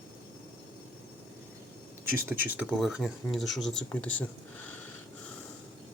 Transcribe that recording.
Чисто-чиста поверхня, ні за що зацепитися.